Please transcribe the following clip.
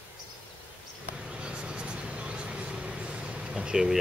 And here we